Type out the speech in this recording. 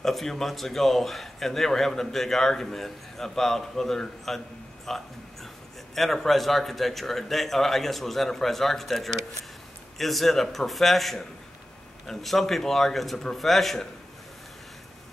A few months ago, and they were having a big argument about whether enterprise architecture, or I guess it was enterprise architecture, is it a profession? And some people argue it's a profession.